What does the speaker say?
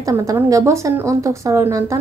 Teman-teman gak bosen untuk selalu nonton.